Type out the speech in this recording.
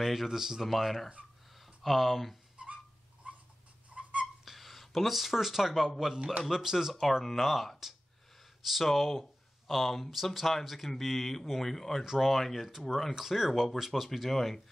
Major, this is the minor. But let's first talk about what ellipses are not. So sometimes it can be, when we are drawing it, we're unclear what we're supposed to be doing.